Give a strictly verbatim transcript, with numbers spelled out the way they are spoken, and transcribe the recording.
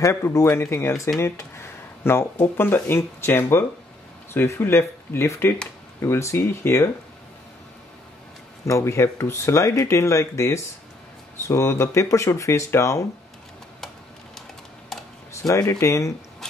Have to do anything else in it. Now open the ink chamber. So if you left lift it, you will see here. Now we have to slide it in like this. So the paper should face down. Slide it in.